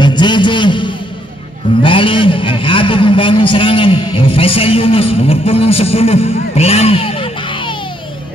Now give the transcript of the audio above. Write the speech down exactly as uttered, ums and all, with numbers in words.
J J kembali Al Habib membangun serangan. Faisal Yunus nomor punggung sepuluh pelan.